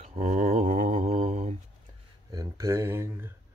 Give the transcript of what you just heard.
Come and ping.